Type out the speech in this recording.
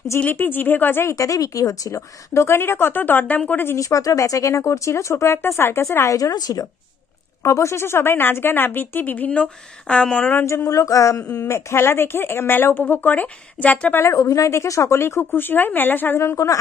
জিলিপি, জিভে গজা ইত্যাদি বিক্রি হচ্ছিল। দোকানিরা কত দরদাম করে জিনিসপত্র বেচাকেনা করছিল। ছোট একটা সার্কাসের আয়োজনও ছিল। অবশেষে সবাই নাচ গান, আবৃত্তি, বিভিন্ন মনোরঞ্জনমূলক খেলা দেখে মেলা উপভোগ করে। যাত্রাপালার অভিনয় দেখে সকলেই খুব খুশি হয়। মেলা সাধারণ কোনো